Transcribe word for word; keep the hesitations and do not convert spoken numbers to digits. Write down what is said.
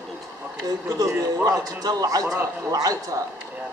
Gudoomiye, waxaa jirta lacagta lacagta.